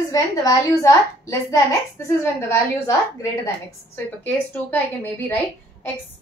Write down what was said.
Is when the values are less than x, this is when the values are greater than x. So இப்போ case 2க்கு I can maybe write x.